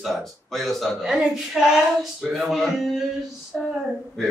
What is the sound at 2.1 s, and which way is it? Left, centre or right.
Speech, centre.